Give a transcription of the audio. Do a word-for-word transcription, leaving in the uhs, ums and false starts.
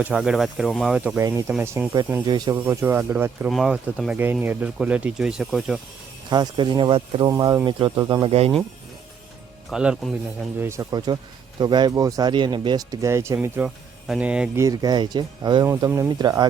છો. આગળ વાત કરવામાં આવે તો ગાયની તમે સિંગ પેટર્ન જોઈ શકો છો. આગળ વાત કરવામાં આવે તો તમે ગાયની અડર ક્વોલિટી જોઈ શકો છો. ખાસ કરીને વાત કરવામાં આવે મિત્રો, તો તમે ગાયની કલર કોમ્બિનેશન જોઈ શકો છો. તો ગાય બહુ સારી અને બેસ્ટ ગાય છે મિત્રો, અને ગીર ગાય છે. હવે હું તમને મિત્ર આ.